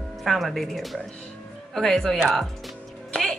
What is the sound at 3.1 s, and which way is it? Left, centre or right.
Music, centre.